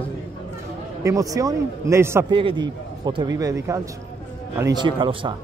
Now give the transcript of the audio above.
Emozioni nel sapere di poter vivere di calcio? All'incirca lo sa.